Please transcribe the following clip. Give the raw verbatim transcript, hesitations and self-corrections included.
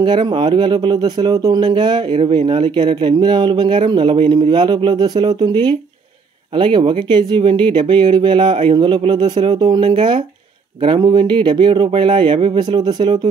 బంగారం ఆరు వేల రూపాయల దశలు అవుతూ ఉండగా ఇరవై నాలుగు క్యారెట్ల ఎనిమిది గ్రాముల బంగారం నలభై ఎనిమిది వేల రూపాయల దశలు అవుతుంది. అలాగే ఒక కేజీ వెండి డెబ్బై ఏడు వేల ఐదు వందల రూపాయల దశలు అవుతూ ఉండగా గ్రాము వెండి డెబ్బై ఏడు రూపాయల యాభై పైసల దశలు అవుతుంది.